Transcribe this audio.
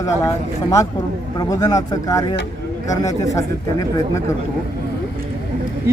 समाज प्रबोधनाचं कार्य करण्याचे सातत्याने प्रयत्न करतो.